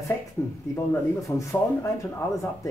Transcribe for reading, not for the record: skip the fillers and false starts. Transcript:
Perfekten, die wollen dann immer von vornherein schon alles abdecken.